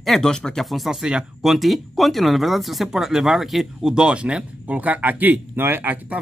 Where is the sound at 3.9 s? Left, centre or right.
Centre; by 6.2 s right.